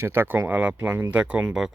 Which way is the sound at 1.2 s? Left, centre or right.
Centre.